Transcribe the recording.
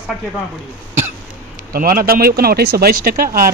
60 ଟଙ୍କା ପଡ଼ିବ। ᱛᱚ ᱱᱚᱣᱟ ᱨᱮᱱᱟᱜ ᱫᱟᱢ ᱦᱩᱭᱩᱜ ᱠᱟᱱᱟ 2822 ᱴᱟᱠᱟ ᱟᱨ।